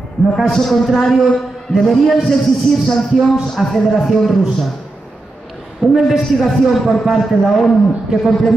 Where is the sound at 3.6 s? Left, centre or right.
Centre.